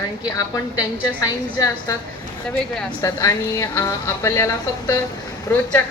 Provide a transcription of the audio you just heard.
कारण की आपण त्यांच्या साईन्स ज्या असतात त्या वेगळ्या असतात आणि आपल्याला फक्त रोजच्या.